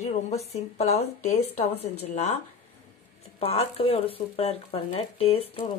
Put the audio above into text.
ரொம்ப சிம்பிளாகவும் டேஸ்ட்டாகவும் செஞ்சிடலாம். பார்க்கவே அவ்வளோ சூப்பராக இருக்குது பாருங்கள். டேஸ்ட்டும்.